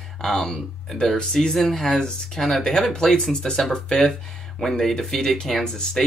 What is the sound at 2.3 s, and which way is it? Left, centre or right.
Speech, centre.